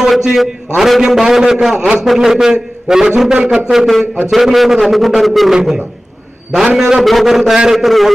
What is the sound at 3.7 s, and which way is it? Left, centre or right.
A man's voice, centre.